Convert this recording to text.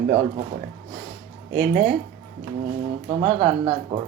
অল্প করে এনে তোমার রান্না করবে।